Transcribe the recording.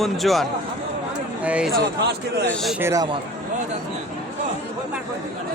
জোয়ান, এই যে সেরা মান।